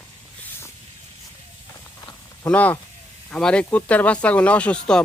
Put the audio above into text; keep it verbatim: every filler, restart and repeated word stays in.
শোনো, আমার এই কুত্তার বাচ্চাগুলো অসুস্থ।